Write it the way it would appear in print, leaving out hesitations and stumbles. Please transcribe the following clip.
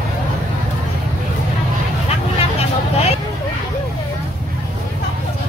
55.000 một ký.